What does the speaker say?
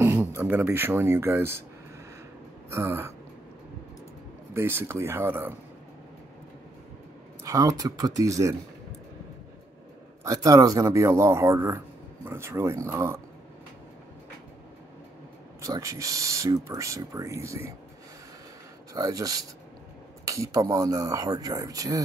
I'm going to be showing you guys basically how to put these in. I thought it was going to be a lot harder, but it's really not. It's actually super, super easy. So I just keep them on a hard drive just